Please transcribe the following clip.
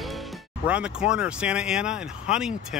We're on the corner of Santa Ana and Huntington.